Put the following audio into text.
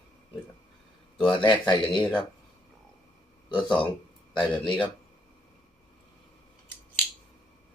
นี่ครับ ตัวแรกใส่อย่างนี้ครับ ตัวสองใส่แบบนี้ครับ